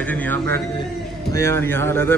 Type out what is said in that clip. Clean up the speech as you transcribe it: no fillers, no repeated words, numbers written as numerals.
यहाँ बैठ गए, अयान यहाँ अलग।